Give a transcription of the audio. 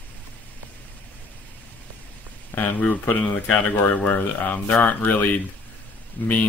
And we would put it into the category where there aren't really means.